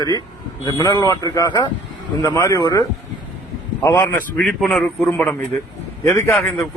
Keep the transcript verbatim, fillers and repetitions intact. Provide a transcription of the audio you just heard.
சரி, இந்த மினரல் வாட்டருக்காக இந்த மாதிரி ஒரு அவேர்னஸ், விழிப்புணர்வு குறும்படம் இது. எதுக்காக இந்த?